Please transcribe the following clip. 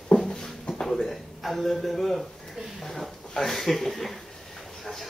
พูดไปเลย Unlovable นะครับ ช้า